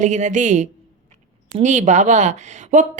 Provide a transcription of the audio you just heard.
కలిగినది. నీ బాబా ఒక్క